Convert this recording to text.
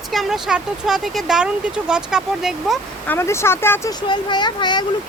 আজকে আমরা সার্থ ছোঁয়া থেকে দারুণ কিছু গজ কাপড় দেখব। আমাদের সাথে আছে সোহেল ভাইয়া। ভাইয়াগুলো।